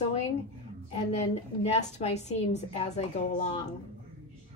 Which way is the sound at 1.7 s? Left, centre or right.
Left.